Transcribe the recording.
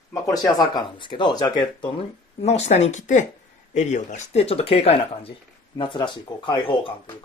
まあこれシアサッカーなんですけど、ジャケットの下に着て、襟を出して、ちょっと軽快な感じ。夏らしいこう開放感というか。